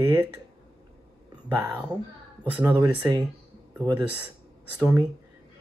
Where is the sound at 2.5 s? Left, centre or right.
Centre.